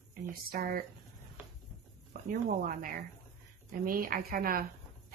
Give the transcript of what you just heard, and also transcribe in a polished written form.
And you start putting your wool on there. And me, I kind of